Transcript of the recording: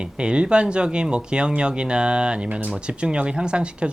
일반적인 뭐 기억력이나 아니면 뭐 집중력을 향상시켜.